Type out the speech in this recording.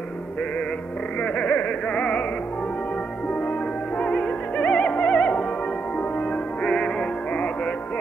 Per pregar. E non fate.